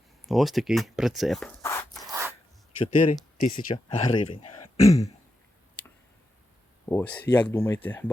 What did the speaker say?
Ось такий прицеп. 4 тисячі гривень. Ось, як думаєте,